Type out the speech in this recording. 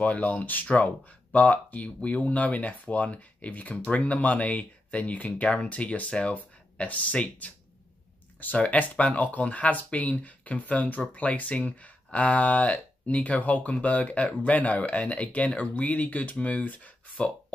By Lance Stroll. But we all know in F1, if you can bring the money, then you can guarantee yourself a seat. So Esteban Ocon has been confirmed replacing Nico Hulkenberg at Renault. And again, a really good move for